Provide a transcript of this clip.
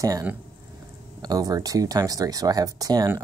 10 over 2 times 3. So I have 10